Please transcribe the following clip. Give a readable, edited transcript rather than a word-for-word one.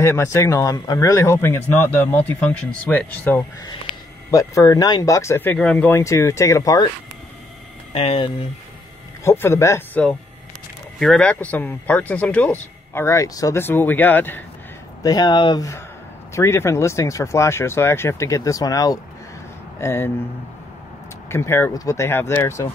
Hit my signal. I'm really hoping it's not the multifunction switch. So, but for $9, I figure I'm going to take it apart and hope for the best. So, be right back with some parts and some tools. All right, so this is what we got. They have 3 different listings for flashers, so I actually have to get this one out and compare it with what they have there. So.